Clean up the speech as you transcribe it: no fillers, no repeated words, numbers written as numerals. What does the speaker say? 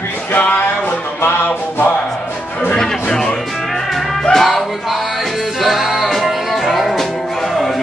Be shy when the miles go by. Ain't too much. I was by your side on a carnival ride.